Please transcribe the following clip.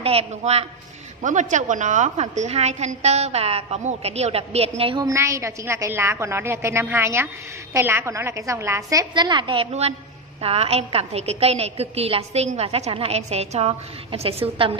Đẹp đúng không ạ? Mỗi một chậu của nó khoảng từ 2 thân tơ và có một cái điều đặc biệt ngày hôm nay đó chính là cái lá của nó, đây là cây 52 nhá. Cái lá của nó là cái dòng lá xếp rất là đẹp luôn. Đó, em cảm thấy cái cây này cực kỳ là xinh và chắc chắn là em sẽ sưu tầm.